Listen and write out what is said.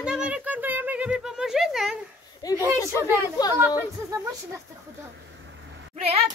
Na varekon, koj amenge bi pomožinen? Hej, šunen, kola princezna mušines te chudel. Pre.